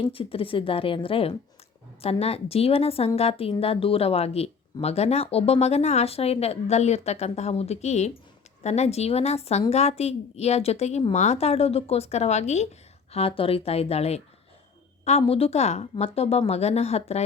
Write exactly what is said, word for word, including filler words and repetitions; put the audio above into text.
ಹೆಂಗೆ ಚಿತ್ರಿಸಿದ್ದಾರೆ ಅಂದರೆ, ತನ್ನ ಜೀವನ ಸಂಗಾತಿಯಿಂದ ದೂರವಾಗಿ ಮಗನ ಒಬ್ಬ ಮಗನ ಆಶ್ರಯದಲ್ಲಿರ್ತಕ್ಕಂತಹ ಮುದುಕಿ ತನ್ನ ಜೀವನ ಸಂಗಾತಿಯ ಜೊತೆಗೆ ಮಾತಾಡೋದಕ್ಕೋಸ್ಕರವಾಗಿ ಹಾತೊರೀತಾ ಇದ್ದಾಳೆ. ಆ ಮುದುಕ ಮತ್ತೊಬ್ಬ ಮಗನ ಹತ್ರ.